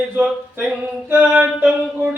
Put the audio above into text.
செங்காட்டம்.